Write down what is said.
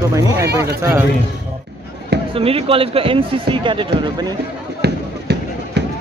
बहिनी आइपुगेको छ। सो मिरिक कलेजको एनसिसी क्याडेटहरू पनि।